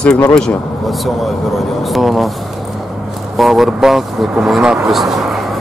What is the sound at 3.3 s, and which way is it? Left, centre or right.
Speech, centre.